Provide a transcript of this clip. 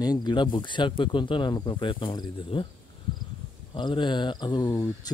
ಗಿಡ ಬಗ್ಸಿ ಹಾಕಬೇಕು ಅಂತ ನಾನು ಪ್ರಯತ್ನ ಮಾಡ್ತಿದ್ದಿದ್ದು. ಆದರೆ ಅದು.